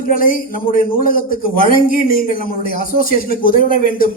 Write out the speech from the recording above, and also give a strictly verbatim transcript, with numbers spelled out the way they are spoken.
நம்முடைய நூலகத்துக்கு வழங்கி நீங்கள் நம்மளுடைய அசோசியேஷனுக்கு உதவிட வேண்டும்.